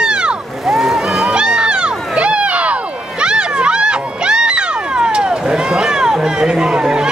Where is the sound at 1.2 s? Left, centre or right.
Right.